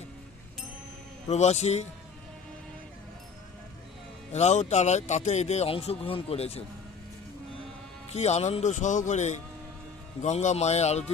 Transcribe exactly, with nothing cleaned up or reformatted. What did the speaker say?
প্রবাসী রাও তারা তাতে এতে অংশগ্রহণ করেছেন। কি আনন্দ সহকারে গঙ্গা মায়ের আরতি।